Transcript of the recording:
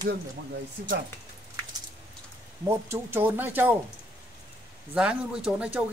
Thương để mọi người sưu tầm. Một trụ chồn Lai Châu, giá ngư nuôi chồn Lai Châu.